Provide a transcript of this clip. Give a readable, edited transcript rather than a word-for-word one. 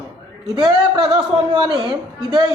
ఇదే ప్రజాస్వామ్యం అని ఇదే.